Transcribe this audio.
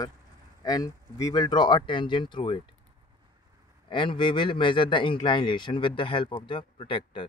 And we will draw a tangent through it, and we will measure the inclination with the help of the protractor.